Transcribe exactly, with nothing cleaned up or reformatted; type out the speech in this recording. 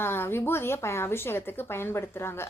விபூதியை ப அபிஷேகத்துக்கு பயன்படுத்துகிறாங்க.